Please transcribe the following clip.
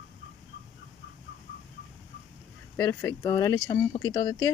Perfecto, ahora le echamos un poquito de tierra.